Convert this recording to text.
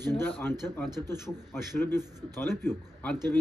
Antep'te çok aşırı bir talep yok. Antep'in